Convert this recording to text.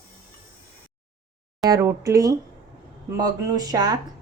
આ રોટલી, મગનું શાક.